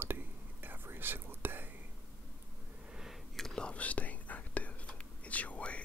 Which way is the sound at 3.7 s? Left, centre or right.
Left.